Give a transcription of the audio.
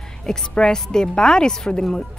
Express their bodies through the